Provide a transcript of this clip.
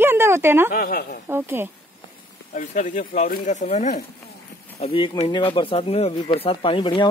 के अंदर होते हैं ना? हाँ हाँ हाँ। ओके। अब इसका देखिए फ्लावरिंग का समय ना, अभी एक महीने बाद बरसात में, अभी बरसात पानी बढ़िया।